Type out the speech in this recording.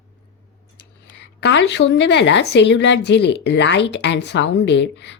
কাল সন্ধেবেলা সেলুলার জেলে লাইট অ্যান্ড সাউন্ডের।